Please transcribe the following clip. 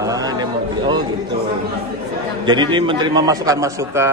Ini mau oh gitu. Jadi ini menerima masukan-masukan.